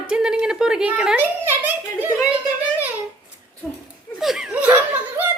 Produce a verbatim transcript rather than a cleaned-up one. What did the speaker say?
എന്താണ് ഇങ്ങനെ പുറകേക്കണേ?